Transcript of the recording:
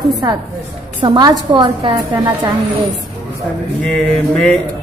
ही साथ समाज को और क्या कहना चाहेंगे? ये मैं।